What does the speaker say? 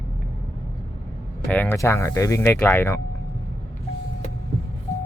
แพงก็ช่างอะแต่วิ่งได้ไกลเนาะ